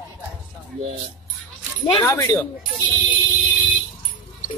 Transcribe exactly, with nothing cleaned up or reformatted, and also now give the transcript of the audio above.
ये बना वीडियो।